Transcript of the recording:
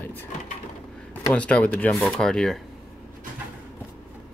I want to start with the jumbo card here.